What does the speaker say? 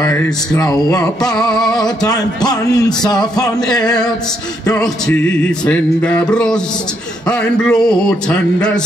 Weißgrauer Bart, ein Panzer von Erz, doch tief in der Brust ein blutendes.